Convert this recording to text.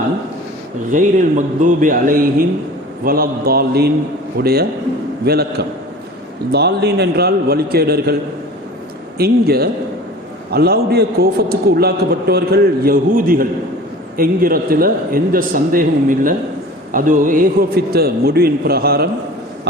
கைரில் மக்தூபி அலைஹிம் வலத்தாலீன் உடைய விளக்கம். தாலீன் என்றால் வழிகேடர்கள். இங்கே அல்லாஹ்வுடைய கோபத்துக்கு உள்ளாக்கப்பட்டவர்கள் யகூதிகள் என்கிறதுல எந்த சந்தேகமும் இல்லை. அது ஏகோபித்த முடிவின் பிரகாரம்.